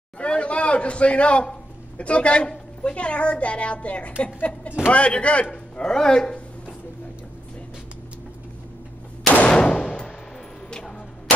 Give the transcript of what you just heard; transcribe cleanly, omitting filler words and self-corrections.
Very loud, just so you know. It's okay. We kind of heard that out there. Go ahead, you're good. All right.